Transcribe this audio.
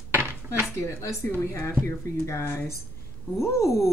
Let's get it. Let's see what we have here for you guys. Ooh.